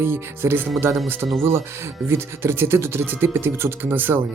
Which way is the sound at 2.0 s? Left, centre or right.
Right.